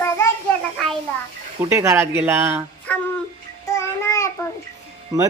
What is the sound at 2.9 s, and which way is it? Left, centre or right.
Music, centre.